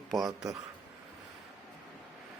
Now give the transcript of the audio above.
Карпатах.